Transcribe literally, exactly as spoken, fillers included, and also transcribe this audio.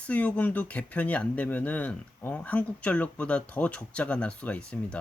요금도 개편이 안 되면은 어, 한국전력보다 더 적자가 날 수가 있습니다.